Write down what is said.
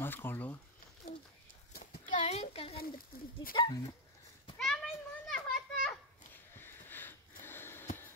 Más color. Cagando poquitito. Dame una foto.